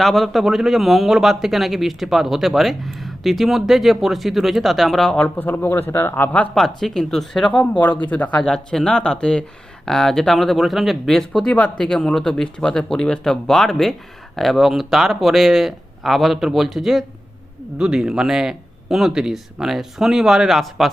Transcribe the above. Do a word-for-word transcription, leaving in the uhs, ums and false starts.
আবহাওয়া দপ্তর বলেছিল যে মঙ্গলবার থেকে নাকি বৃষ্টিপাত হতে পারে। তো ইতিমধ্যে যে পরিস্থিতি রয়েছে তাতে আমরা অল্প স্বল্প করে সেটার আভাস পাচ্ছি, কিন্তু সেরকম বড় কিছু দেখা যাচ্ছে না। তাতে যেটা আমাদের বলেছিলাম যে বৃহস্পতিবার থেকে মূলত বৃষ্টিপাতের পরিবেশটা বাড়বে এবং তারপরে আবহাওয়া দপ্তর বলছে যে দুদিন মানে উনতিরিশ মানে শনিবারের আশপাশ।